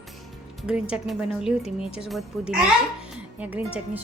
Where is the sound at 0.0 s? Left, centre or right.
Centre.